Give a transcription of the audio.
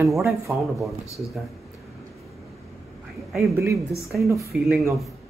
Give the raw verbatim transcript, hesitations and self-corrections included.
And what I found about this is that I, I believe this kind of feeling of